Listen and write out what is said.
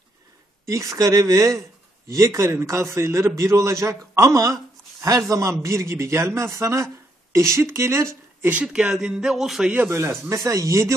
X kare ve y karenin katsayıları 1 olacak ama her zaman 1 gibi gelmez sana. Eşit gelir. Eşit geldiğinde o sayıya bölersin. Mesela 7.